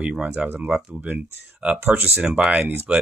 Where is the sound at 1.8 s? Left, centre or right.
Right.